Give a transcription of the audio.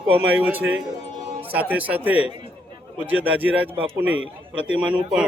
મૂકવામાં આવ્યું છે. સાથે સાથે પૂજ્ય દાજીરાજ બાપુની પ્રતિમાનું પણ.